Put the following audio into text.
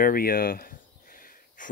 Very.